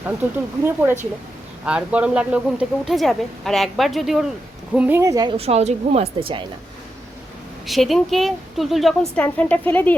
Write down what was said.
কারণ তুলতুল ঘুমিয়ে পড়েছিল, আর গরম লাগলেও ঘুম থেকে উঠে যাবে, আর একবার যদি ওর ঘুম ভেঙে যায় ও সহজে ঘুম আসতে চায় না। সেদিনকে তুলতুল যখন স্ট্যান্ড ফ্যানটা ফেলে দিয়ে